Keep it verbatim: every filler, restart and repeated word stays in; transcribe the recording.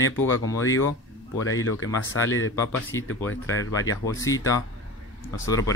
Época, como digo, por ahí lo que más sale de papa, sí te podés traer varias bolsitas. Nosotros, por